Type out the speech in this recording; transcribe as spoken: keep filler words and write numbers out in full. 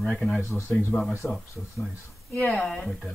Recognize those things about myself, so it's nice. Yeah. Point that.